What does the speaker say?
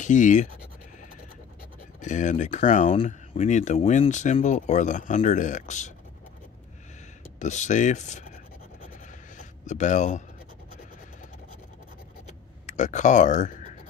Key and a crown. We need the wind symbol or the 100X. The safe, the bell, a car.